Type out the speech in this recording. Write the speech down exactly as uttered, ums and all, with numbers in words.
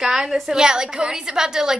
Guy and they say like, Yeah, like Cody's about to like.